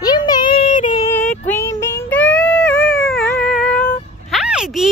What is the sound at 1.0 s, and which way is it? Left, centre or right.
Child singing, centre.